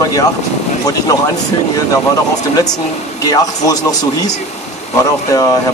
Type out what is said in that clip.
G8 wollte ich noch anfügen, hier, da war doch auf dem letzten G8, wo es noch so hieß, war doch der Herr